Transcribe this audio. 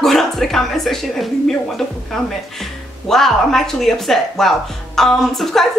Go down to the comment section and leave me a wonderful comment. Wow, I'm actually upset. Wow. Subscribe to